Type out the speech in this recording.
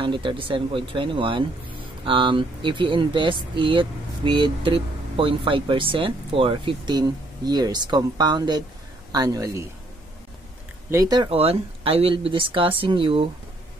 137.21 if you invest it with 3.5% for 15 years, compounded annually. Later on, I will be discussing you